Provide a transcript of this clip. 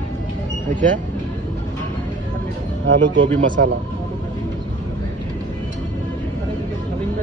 Okay, aloo gobi masala.